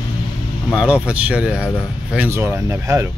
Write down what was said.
معروف هذا الشارع هذا في عين زور عندنا بحالو.